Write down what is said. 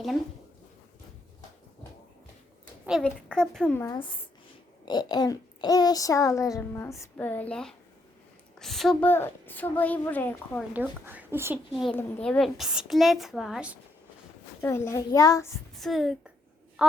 Evet, kapımız, ev eşyalarımız böyle. Sobayı buraya koyduk. Üşütmeyelim diye. Böyle bisiklet var. Böyle yastık.